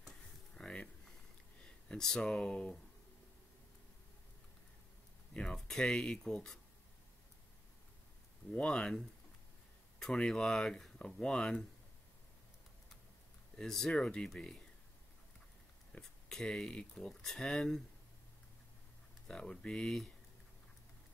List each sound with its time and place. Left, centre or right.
0.6 s a sound: centre
1.9 s speech: centre
5.3 s speech: centre
8.5 s speech: centre
13.6 s speech: centre
16.0 s speech: centre
19.2 s speech: centre